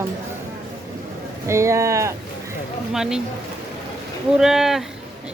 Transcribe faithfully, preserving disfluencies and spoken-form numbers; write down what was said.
এয়া মানে পুরা।